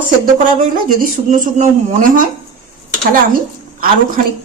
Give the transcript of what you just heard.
সেদ্ধ করা রইল। যদি শুকনো শুকনো মনে হয় তাহলে আমি আরও খানিক।